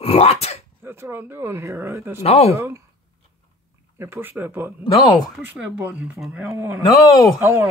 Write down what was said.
What? That's what I'm doing here, right? That's No. My job. Yeah, push that button. No. Push that button for me. I want to. No. I want.